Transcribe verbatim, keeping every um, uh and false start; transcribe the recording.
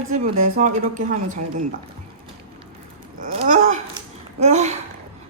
칼집을 내서 이렇게 하면 잘 된다. 으아, 으아.